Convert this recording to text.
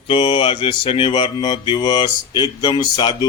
તો આજે શનિવારનો દિવસ એકદમ સાદું.